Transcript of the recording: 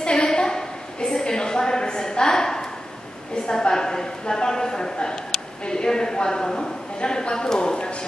Este beta es el que nos va a representar esta parte, la parte fractal, el R4, ¿no? El R4 fraccionado.